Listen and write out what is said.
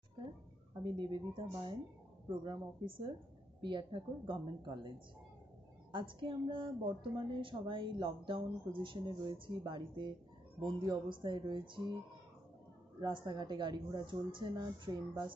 নমস্কার, আমি Nivedita Bayan, programme officer, PR Thakur government college. আজকে আমরা বর্তমানে সবাই লকডাউন পজিশনে রয়েছি, বাড়িতে বন্দি অবস্থায় রয়েছি, রাস্তাঘাটে গাড়ি ঘোড়া চলছে না, ট্রেন বাস।